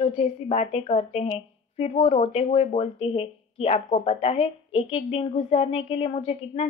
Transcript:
जैसी बातें करते हैं। फिर वो रोते हुए बोलती है कि आपको पता है एक एक दिन गुजारने के लिए मुझे कितना।